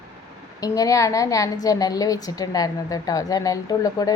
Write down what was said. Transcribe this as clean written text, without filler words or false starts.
ഇങ്ങനെയാണ് ഞാൻ ജനലിൽ വെച്ചിട്ടുണ്ടായിരുന്നത് കേട്ടോ. ജനലിന്റെ ഉള്ളിൽ കൂടെ.